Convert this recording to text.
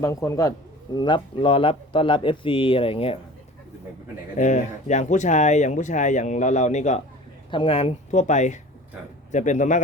บางคนก็ รับรอรับต้อนรับ FC อะไรอย่างเงี้ย เป็นแผนก เอออย่างผู้ชายอย่างเรานี่ก็ทำงานทั่วไป ครับ จะเป็นส่วนมาก